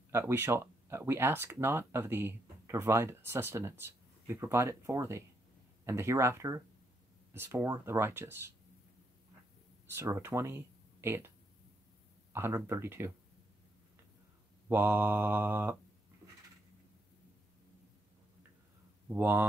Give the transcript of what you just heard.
We ask not of thee to provide sustenance, we provide it for thee, and the hereafter is for the righteous. Surah 28, 132. Wa.